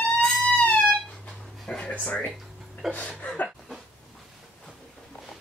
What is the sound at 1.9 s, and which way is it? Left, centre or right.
Speech, left.